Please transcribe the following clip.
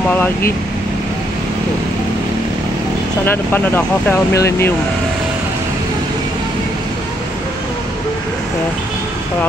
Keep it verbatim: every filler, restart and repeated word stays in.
Lagi. Tuh. Sana depan ada Hotel Millennium. Ya, kurang.